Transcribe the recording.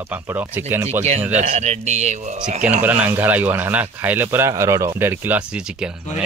ପାମ୍ପଡ଼, chicken ପଲିଥିନରେ ଅଛି। Chicken ପୁରା ନାଙ୍ଘା ଲାଗିବ ନା, ଖାଇଲେ ପୁରା ରଡ଼। 1.5 କିଲୋ ଆସିଛି ଚିକେନ, ମାନେ।